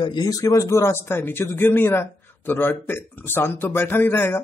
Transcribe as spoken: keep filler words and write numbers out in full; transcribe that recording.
यही इसके पास दो रास्ता है, नीचे तो गिर नहीं रहा है तो रॉड पे शांत तो बैठा नहीं रहेगा।